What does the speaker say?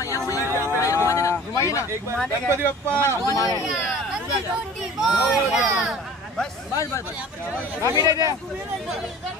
Ganpati Bappa. बस बस बस।